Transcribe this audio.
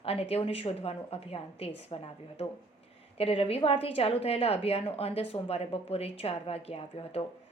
અને તેઓને શોધવાનું અભિયાન તેજ બનાવ્યું હતું. ત્યારે રવિવારથી ચાલુ થયેલા અભિયાનનો અંત સોમવારે બપોરે 4 વાગ્યે આવ્યો હતો.